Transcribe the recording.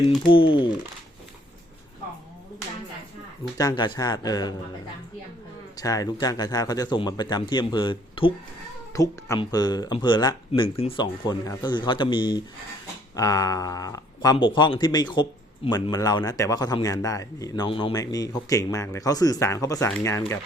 ผู้ ของลูกจ้างกาชาติ ลูกจ้างกาชาติเออ ส่งมาประจำที่อำเภอ ใช่ลูกจ้างกาชาติเขาจะส่งมาประจำที่อำเภอทุกทุกอำเภออำเภอละ1 ถึง 2 คนครับ ก็คือเขาจะมีความบกพร่องที่ไม่ครบเหมือนเรานะ แต่ว่าเขาทำงานได้นี่น้องน้องแม็กนี่เขาเก่งมากเลยเขาสื่อสารเขาประสานงานกับ